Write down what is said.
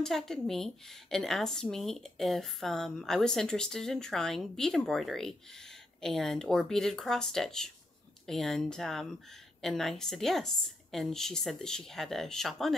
Contacted me and asked me if I was interested in trying bead embroidery and or beaded cross stitch, and I said yes. And she said that she had a shop on